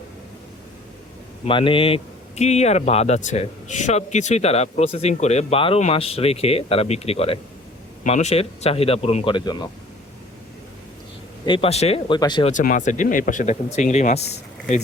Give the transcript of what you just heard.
মানে কি আর বাদ আছে, সব কিছুই তারা প্রসেসিং করে 12 মাস রেখে তারা বিক্রি করে মানুষের চাহিদা পূরণ করার জন্য। এই পাশে ওই পাশে হচ্ছে মাছের ডিম, এই পাশে দেখেন চিংড়ি মাছ। এই।